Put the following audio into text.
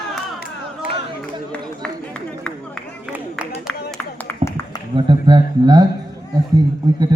What a bad luck, একটি উইকেটের।